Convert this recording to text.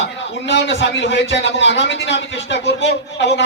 উন্নয়নে সামিল হয়েছেন এবং আগামী দিনে আমি চেষ্টা করব এবং।